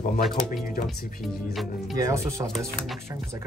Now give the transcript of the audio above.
I'm like hoping you don't see PGs and then. Yeah, I also saw this for next turn because I